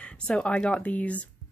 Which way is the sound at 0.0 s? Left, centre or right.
Left.